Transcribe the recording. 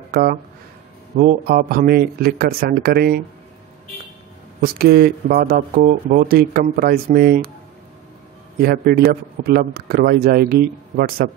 का, वो आप हमें लिखकर सेंड करें। उसके बाद आपको बहुत ही कम प्राइस में यह PDF उपलब्ध करवाई जाएगी व्हाट्सएप।